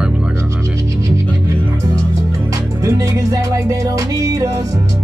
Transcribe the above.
Like 100. Them niggas act like they don't need us.